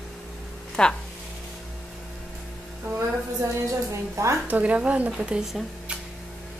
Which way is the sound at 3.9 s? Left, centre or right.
Right.